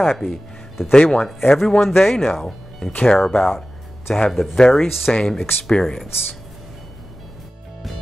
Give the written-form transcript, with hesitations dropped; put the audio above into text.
Happy that they want everyone they know and care about to have the very same experience.